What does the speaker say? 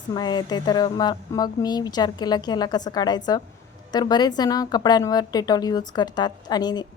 येते. तर मग मी विचार केला की ह्याला कसं काढायचं. तर बरेच जण कपड्यांवर डेटॉल यूज करतात आणि.